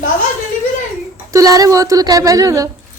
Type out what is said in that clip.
तुला रे भाऊ, तुला काय पाहिजे होतं?